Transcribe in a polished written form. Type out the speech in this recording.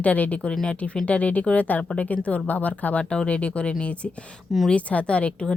Ready করে নিই। আর টিফিনটা রেডি করে তারপরে কিন্তু ওর বাবার খাবারটাও রেডি করে নিয়েছি, মুড়ি ছাতু আর একটুখানি।